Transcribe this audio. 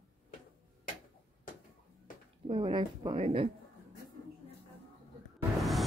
Where would I find it?